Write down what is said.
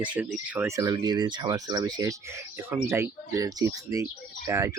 গেছে, দেখি সবাই সালামি নিয়ে নিয়েছে, আমার সালামি শেষ। এখন যাই চিপস নেই একটা। একটু।